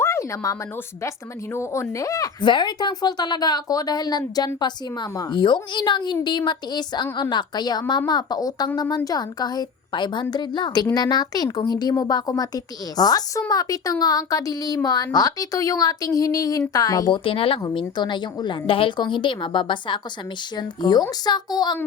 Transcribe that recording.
Ay, namamanos best naman hinuon eh. Very thankful talaga ako dahil nandyan pa si mama. Yung inang hindi matiis ang anak, kaya mama, pautang naman dyan kahit 500 lang. Tingnan natin kung hindi mo ba ako matitiis. At sumapit na nga ang kadiliman. At ito yung ating hinihintay. Mabuti na lang huminto na yung ulan. Dahil kung hindi, mababasa ako sa mission ko. Yung sako ang